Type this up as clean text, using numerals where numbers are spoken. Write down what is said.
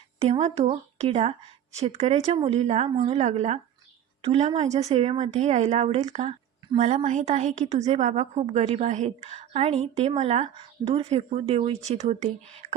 तेव्हा तो किडा शेतकऱ्याच्या मुलीला म्हणू लागला, तुला माझ्या सेवेमध्ये यायला आवडेल का? मला माहीत आहे की तुझे बाबा खूप गरीब आहेत आणि ते मला दूर फेकू देऊ इच्छित होते.